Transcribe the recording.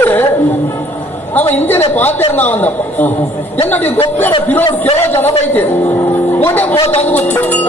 ನಮ್ಮ ಇಂಜನೆ ಪಾತೇರ್ ನಾವಂದಪ್ಪ ಎನ್ನಡಿ ಗೊಪ್ಪೇರ ಬಿರೋಡ್ ಕೆಲವು ಜನ ಬೈತೆ ಓಟೆ ಹೋತ ಗೊತ್ತು.